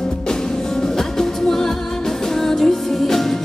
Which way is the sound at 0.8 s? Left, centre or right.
Centre.